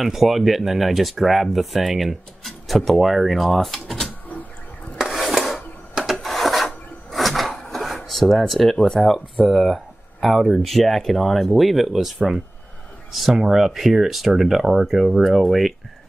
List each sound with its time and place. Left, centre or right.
0.0 s speech: centre
4.9 s rub: centre
6.2 s filing: centre
7.7 s speech: centre